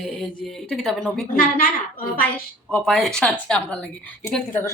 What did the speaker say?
এই যে এটা কিতা নবীন? না না না, পায়েস। ও, পায়েস আছে আমরা লাগে। এটা কিতা?